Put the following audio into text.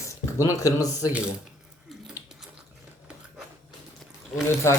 Bunun kırmızısı gibi. Blue.